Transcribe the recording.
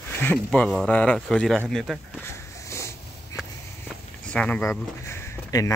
बल हराएर खोजिरहेको नि त सानो बाबु। ए।